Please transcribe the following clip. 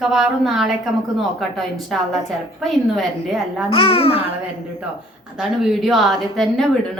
മിക്കവാറും നാളെയൊക്കെ നമുക്ക് നോക്കാട്ടോ ഇൻഷാ അള്ളാ. ചിലപ്പോൾ ഇന്ന് വരണ്ട്, അല്ലാന്നുണ്ടെങ്കിൽ നാളെ വരണ്ട് കേട്ടോ. അതാണ് വീഡിയോ ആദ്യം തന്നെ വിടണം.